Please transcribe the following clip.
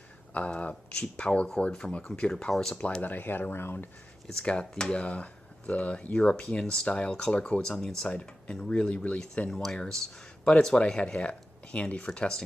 Cheap power cord from a computer power supply that I had around. It's got the European style color codes on the inside and really, really thin wires. But it's what I had handy for testing.